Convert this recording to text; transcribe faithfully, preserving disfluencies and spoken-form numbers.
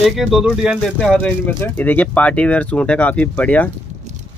एक एक दो दो डिजाइन लेते हैं हर रेंज में से। ये देखिए party wear suit है, काफी बढ़िया।